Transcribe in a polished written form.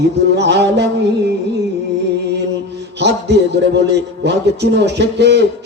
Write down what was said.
আলামিন। হাত দিয়ে ধরে বলে, উহাকে চিনো? সে কে?